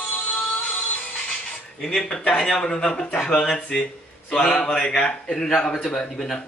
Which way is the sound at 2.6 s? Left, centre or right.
Centre.